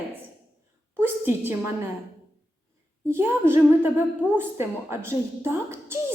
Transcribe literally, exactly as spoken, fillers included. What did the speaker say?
Пустіть і мене. Як же ми тебе пустимо, адже й так тісно.